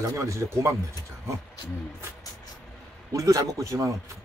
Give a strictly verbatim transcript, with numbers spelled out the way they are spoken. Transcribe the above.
양님한테 진짜 고맙네, 진짜. 어? 음. 우리도 잘 먹고 있지만.